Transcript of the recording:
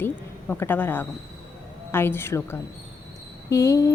ఒకటవ రాగం, 5 శ్లోకాలు. ఏ.